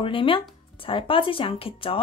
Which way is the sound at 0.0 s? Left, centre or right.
Centre.